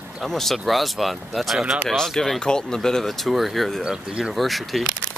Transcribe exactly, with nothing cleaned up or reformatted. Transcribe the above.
I almost said Razvan. That's not I am not the case. Razvan. Giving Colton a bit of a tour here of the university.